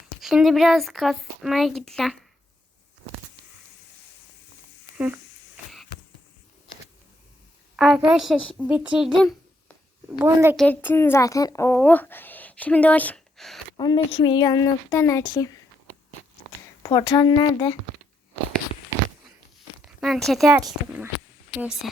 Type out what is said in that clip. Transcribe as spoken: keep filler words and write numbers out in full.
Şimdi biraz kasmaya gideceğim. Hı. Arkadaşlar, bitirdim. Bunu da geçtim zaten. Oo. Şimdi o on beş milyonluktan açayım. Portal nerede? Ben chat'i açtım ben. Neyse.